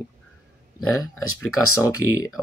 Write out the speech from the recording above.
né? A explicação que